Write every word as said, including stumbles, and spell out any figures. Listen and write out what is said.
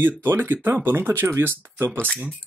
Olha que tampa, eu nunca tinha visto tampa assim.